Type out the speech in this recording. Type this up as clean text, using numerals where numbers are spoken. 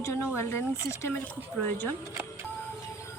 জন্য well draining সিস্টেমের খুব প্রয়োজন।